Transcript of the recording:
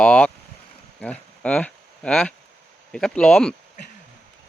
อก นะ เดี๋ยวก็ล้ม